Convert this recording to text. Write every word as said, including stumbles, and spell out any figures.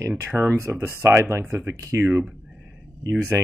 In terms of the side length of the cube using